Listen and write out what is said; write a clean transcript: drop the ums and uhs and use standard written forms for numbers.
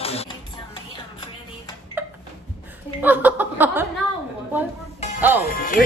No. What? Oh.